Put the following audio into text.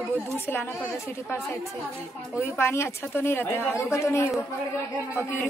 बहुत दूर से लाना पड़ रहा है, city park side से। वो भी पानी अच्छा तो नहीं रहता है, RO का तो नहीं है वो, और।